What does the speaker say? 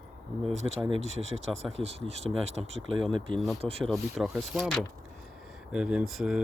Zwyczajnie w dzisiejszych czasach, jeśli jeszcze miałeś tam przyklejony pin, no to się robi trochę słabo. Więc.